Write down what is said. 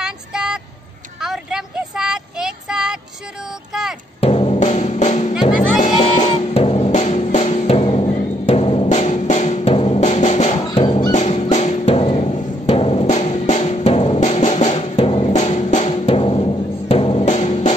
5 तक और ड्रम के साथ एक साथ शुरू कर। नमस्ते।